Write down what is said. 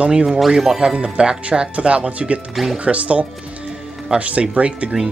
Don't even worry about having to backtrack to that once you get the green crystal. Or I should say break the green